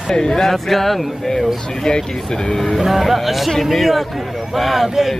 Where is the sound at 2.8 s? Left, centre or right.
Centre.